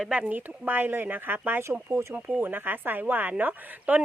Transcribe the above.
แบบนี้ทุกใบเลยนะคะป้ายชมพูชมพูนะคะ สายหวานเนาะต้น